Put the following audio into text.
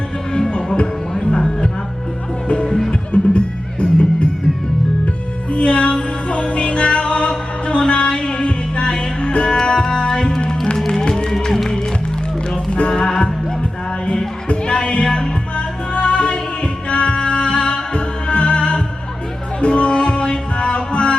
บอกความหมายไว้ให้ฟังนะครับ ยังคงมีเงา อยู่ใน ใจหาย จบนานใด ใจยังไม่ จาง คอยข่าวควา